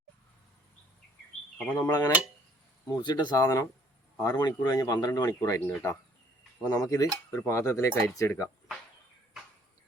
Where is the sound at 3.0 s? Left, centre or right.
Left.